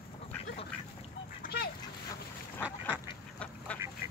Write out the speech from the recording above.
Hey.